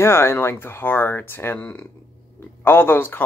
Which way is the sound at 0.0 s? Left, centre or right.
Left.